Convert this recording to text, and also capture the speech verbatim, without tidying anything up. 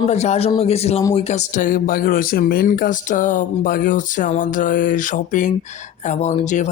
আমরা যার জন্য গেছিলাম ওই কাজটাই বাকি রয়েছে, মেন কাজটা বাকি হচ্ছে আমাদের শপিং এবং যে।